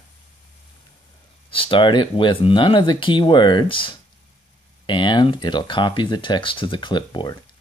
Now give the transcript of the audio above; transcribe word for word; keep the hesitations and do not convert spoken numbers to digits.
Start it with none of the keywords, and it'll copy the text to the clipboard.